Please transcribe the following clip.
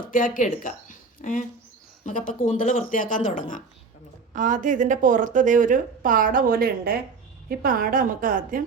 വൃത്തിയാക്കി എടുക്കാം. നമുക്കപ്പോൾ കൂന്തൽ വൃത്തിയാക്കാൻ തുടങ്ങാം. ആദ്യം ഇതിന്റെ പുറത്തതേ ഒരു പാട പോലെ ഉണ്ട്. ഈ പാട നമുക്ക് ആദ്യം